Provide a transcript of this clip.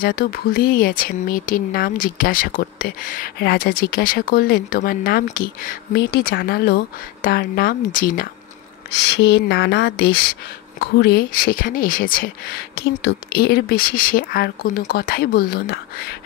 তো ভুলেই গেছেন মেয়েটির নাম জিজ্ঞাসা করতে। রাজা জিজ্ঞাসা করলেন, তোমার নাম কি? মেয়েটি জানালো তার নাম জিনা। সে নানা দেশ ঘুরে সেখানে এসেছে, কিন্তু এর বেশি সে আর কোনো কথাই বলল না।